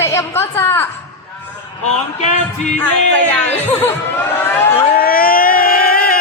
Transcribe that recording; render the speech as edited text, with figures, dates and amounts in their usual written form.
เอ็มก็จะ หอมแก้มทีนี่ อาจจะยัง